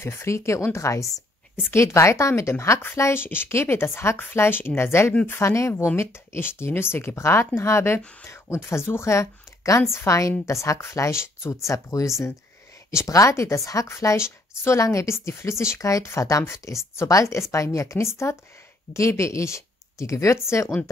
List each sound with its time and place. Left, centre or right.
0.0 s speech: left
2.5 s speech: left
13.8 s speech: left